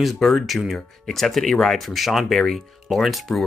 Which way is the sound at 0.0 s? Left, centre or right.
Centre.